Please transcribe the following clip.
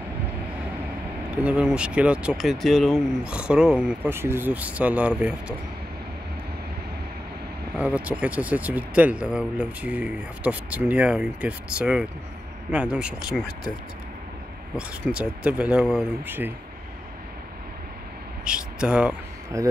كاين دابا المشكلة التوقيت ديالهم مخروه، مبقاوش يدوزو في 6 الا ربع يهبطو. دابا التوقيت تتبدل، دابا ولاو تيهبطو في 8 ويمكن في 9، ما عندهمش وقت محدد. واخا نتعذب على والو، نمشي نشدها على.